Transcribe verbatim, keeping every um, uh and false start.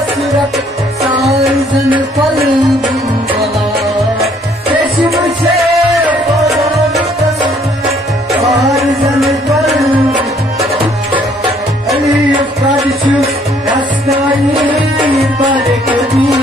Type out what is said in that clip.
Surat sarızın falın. Peşim. Sarızın falın. Elif kardeşim, nestaîn.